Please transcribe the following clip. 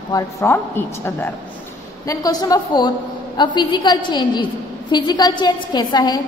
Apart from each other. Then question number 4, a physical change is. Physical change कैसा है?